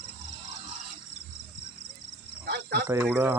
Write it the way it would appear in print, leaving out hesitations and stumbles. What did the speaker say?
आता एवढं.